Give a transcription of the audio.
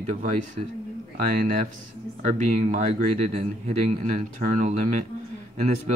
Devices INFs are being migrated and hitting an internal limit. In this build.